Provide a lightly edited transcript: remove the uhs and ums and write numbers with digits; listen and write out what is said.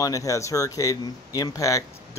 It has hurricane impact